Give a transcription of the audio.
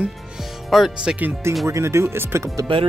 Alright, second thing we're gonna do is pick up the battery.